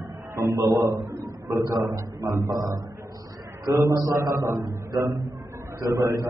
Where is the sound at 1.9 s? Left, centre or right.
Right.